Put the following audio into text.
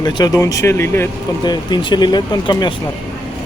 याच्यावर 200 लिहिले आहेत, पण ते 300 लिहिले आहेत, पण कमी असणार.